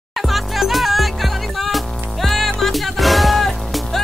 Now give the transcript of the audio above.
মাছ।